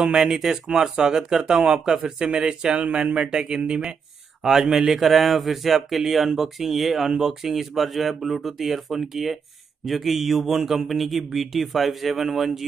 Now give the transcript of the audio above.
मैं नितेश कुमार स्वागत करता हूं आपका फिर से मेरे इस channel man take Hindi में। आज मैं लेकर आया हूं फिर से आपके लिए अनबॉक्सिंग। ये अनबॉक्सिंग इस बार जो है ब्लूटूथ ईयरफोन की है, जो कि यूबोन कंपनी की BT5710